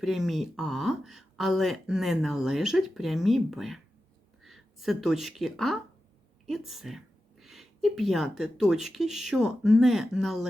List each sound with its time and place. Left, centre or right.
0.0 s speech: centre